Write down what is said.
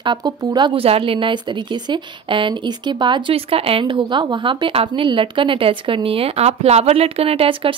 आपको पूरा गुजार लेना है इस तरीके से। एंड इसके बाद जो इसका एंड होगा वहाँ पे आपने लटकन अटैच करनी है। आप फ्लावर लटकन अटैच कर